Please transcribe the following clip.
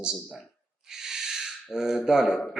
Завдання. Далі.